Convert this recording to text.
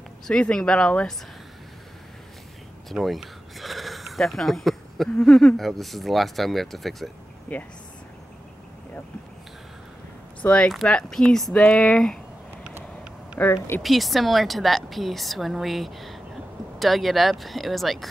So what do you think about all this? It's annoying. Definitely. I hope this is the last time we have to fix it. Yes. Yep. So that piece there, or a piece similar to that piece, when we dug it up, it was